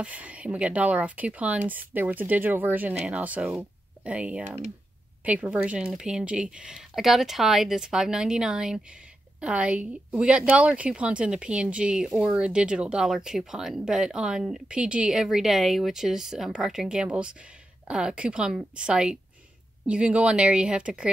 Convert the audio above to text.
And we got dollar off coupons. There was a digital version and also a paper version in the P&G. I got a Tide that's $5.99. We got dollar coupons in the P&G or a digital dollar coupon, but on PG Everyday, which is Procter & Gamble's coupon site, you can go on there. You have to create